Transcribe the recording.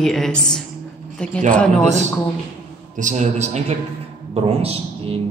Is. Dat ek net gou nader kom. Dis eintlik brons en.